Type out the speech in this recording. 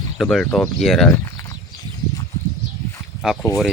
Double ટોપ gear આવે આખું.